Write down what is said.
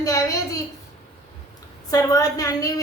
द्यावे जी. सर्व ज्ञानी.